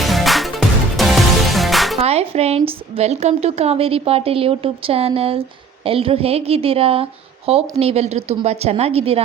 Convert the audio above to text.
Hi friends, welcome to Kaveri Patil YouTube channel. ಎಲ್ಲರೂ ಹೇಗಿದ್ದೀರಾ? Hope ನೀವೆಲ್ಲರೂ ತುಂಬ ಚೆನ್ನಾಗಿದ್ದೀರಾ.